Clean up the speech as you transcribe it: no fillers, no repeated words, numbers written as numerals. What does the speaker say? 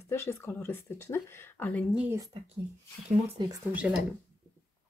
Też jest kolorystyczny, ale nie jest taki mocny jak z tą zielenią.